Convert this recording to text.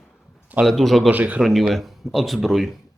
Ale dużo gorzej chroniły od zbrój.